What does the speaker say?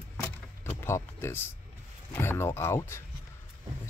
To pop this panel out.